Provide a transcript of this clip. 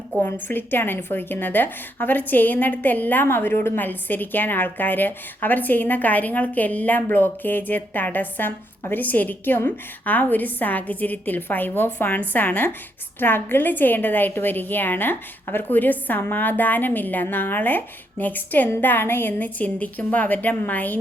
കോൺഫ്ലിക്റ്റാണ് അനുഭവിക്കുന്നത്. അവർ ചെയ്യുന്നിടത്തെല്ലാം അവരോട് മത്സരിക്കാൻ ആൾക്കാർ, അവർ ചെയ്യുന്ന കാര്യങ്ങൾക്കെല്ലാം ബ്ലോക്കേജ്, തടസ്സം. അവർ ശരിക്കും ആ ഒരു സാഹചര്യത്തിൽ five of wands ആണ്, സ്ട്രഗിൾ ചെയ്യേണ്ടതായിട്ട് വരികയാണ്. അവർക്കൊരു സമാധാനമില്ല. നാളെ നെക്സ്റ്റ് എന്താണ് എന്ന് ചിന്തിക്കുമ്പോൾ അവരുടെ മൈൻഡ്.